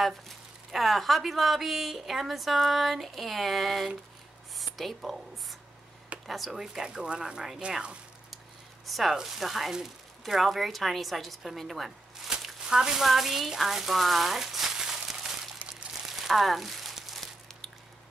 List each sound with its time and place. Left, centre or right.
0.7 s a woman's voice: centre
6.6 s speech: centre; by 7.8 s right
8.8 s a woman's voice: centre
12.6 s speech: centre
15.6 s crumpling: right
16.1 s crumpling: centre